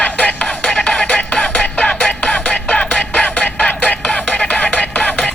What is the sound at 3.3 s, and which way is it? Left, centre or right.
Music, left.